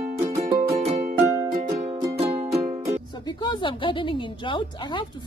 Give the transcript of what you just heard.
So because I'm gardening in drought, I have to